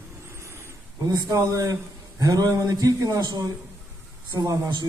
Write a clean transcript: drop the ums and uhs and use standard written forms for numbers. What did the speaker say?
Вони стали героями не тільки нашого села, нашої.